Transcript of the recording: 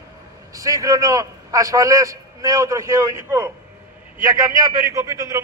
Σύγχρονο, ασφαλές, νέο τροχαίο υλικό. Για καμιά περικοπή των